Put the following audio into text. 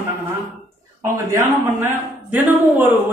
பண்ணாங்கன்னா அவங்க தியானம் பண்ண தினமும் ஒரு